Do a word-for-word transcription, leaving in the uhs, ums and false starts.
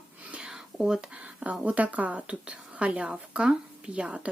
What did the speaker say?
От, отака тут халявка, п'ята.